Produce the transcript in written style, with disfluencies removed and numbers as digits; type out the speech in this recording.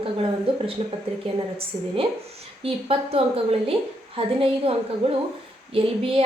ಅಂಕಗಳ ಒಂದು ಪ್ರಶ್ನೆ ಪತ್ರಿಕೆಯನ್ನು ರಚಿಸಿದ್ದೀನಿ. ಈ 20 ಅಂಕಗಳಲ್ಲಿ 15 ಅಂಕಗಳು LBA.